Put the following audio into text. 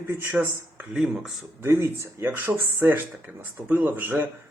Під час клімаксу. Дивіться, якщо все ж таки наступила вже